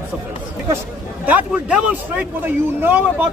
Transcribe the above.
Because that will demonstrate whether you know about.